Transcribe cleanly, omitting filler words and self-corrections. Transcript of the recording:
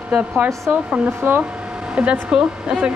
The parcel from the floor, if that's cool. That's okay.